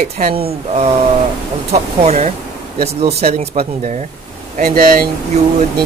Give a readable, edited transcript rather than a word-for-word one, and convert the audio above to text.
Right hand on the top corner, there's a little settings button there, and then you would need